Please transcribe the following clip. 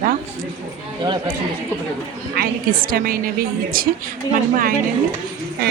ఆయనకి ఇష్టమైనవి ఇచ్చి మనము ఆయనని.